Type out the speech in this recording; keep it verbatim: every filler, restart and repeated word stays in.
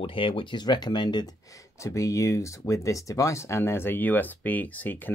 Here, which is recommended to be used with this device, and there's a U S B C connection.